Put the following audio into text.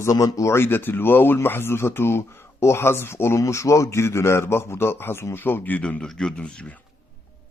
Zaman uidetil vavul mahzufetu, o hazf olunmuş vav geri döner. Bak burada hazf olmuş vav geri döndü gördüğünüz gibi.